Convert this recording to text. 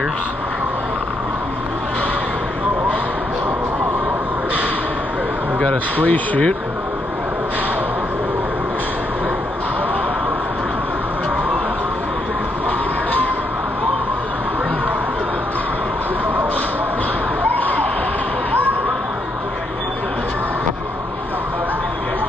We've got a squeeze chute.